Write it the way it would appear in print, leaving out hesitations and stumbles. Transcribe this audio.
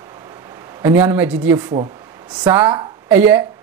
Anuanom agyidiefoɔ, saa ɛyɛ.